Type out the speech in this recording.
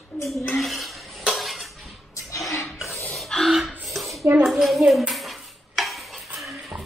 Nyam lagi.